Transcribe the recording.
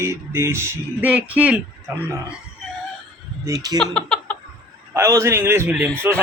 देशी. देखील. थांब ना, देखील. I was in English medium, so.